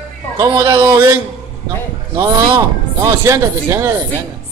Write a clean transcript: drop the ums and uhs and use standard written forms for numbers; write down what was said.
¿Cómo está? ¿Todo bien? No, no, no, no, no, siéntate, siéntate, siéntate.